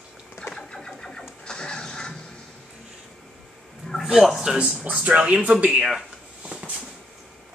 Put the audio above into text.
Foster's, Australian for beer.